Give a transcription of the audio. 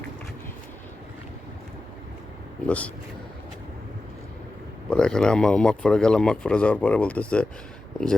বাস। পরে এখানে আমার মকফরে গেলাম, মকফরে যাওয়ার পরে বলতেছে যে।